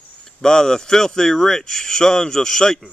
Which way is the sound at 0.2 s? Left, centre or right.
Centre.